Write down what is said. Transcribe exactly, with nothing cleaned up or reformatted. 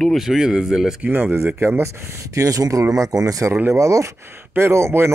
Duro y se oye desde la esquina, desde que andas, tienes un problema con ese relevador. Pero bueno.